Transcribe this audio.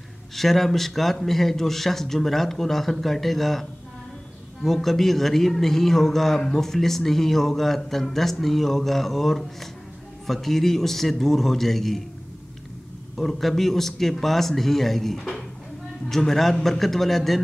शरह मिशकात में है, जो शख्स जुमेरात को नाखून काटेगा वो कभी गरीब नहीं होगा, मुफलिस नहीं होगा, तंगदस्त नहीं होगा और फ़कीरी उससे दूर हो जाएगी और कभी उसके पास नहीं आएगी। जुमेरात बरकत वाला दिन।